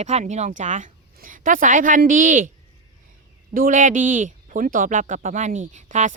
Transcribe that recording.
พันธุ์พี่น้องจ๋า ถ้าสายพันธุ์ดี ดูแลดี ผลตอบรับก็ประมาณนี้ ถ้า